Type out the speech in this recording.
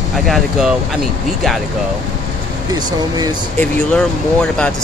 I gotta go. I mean, we gotta go. Peace, homies. If you learn more about the